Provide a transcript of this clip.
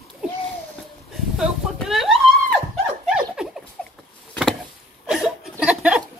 Ukupokelela.